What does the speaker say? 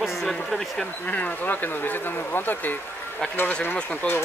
Cosas de la cultura mexicana. Solo que nos visiten muy pronto, que aquí los recibimos con todo.